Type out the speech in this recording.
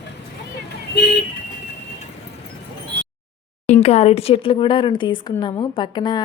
ఇంకా అరటి చెట్లు కూడా 2 తీసుకున్నాము. పక్కన.